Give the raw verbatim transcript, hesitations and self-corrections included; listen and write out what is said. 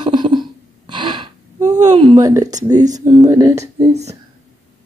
Oh, I'm bad at this, I'm bad at this.